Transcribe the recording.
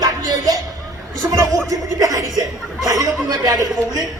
দাঁত উলিয়াই দিয়ে, কিছুমানে ওঠ টিপি টিপি হাঁহিছে, হাঁহিলে কোনোবাই বেয়া দেখিব বুলি।